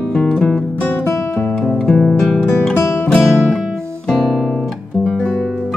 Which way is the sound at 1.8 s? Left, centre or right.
Centre.